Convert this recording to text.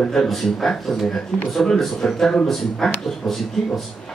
Cuenta los impactos negativos, solo les ofertaron los impactos positivos.